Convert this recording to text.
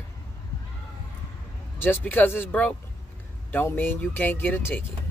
Just because it's broke, don't mean you can't get a ticket.